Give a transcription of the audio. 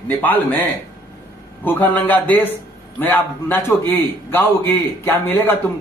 नेपाल में भूखा नंगा देश में आप नाचोगी गाओगी, क्या मिलेगा तुम?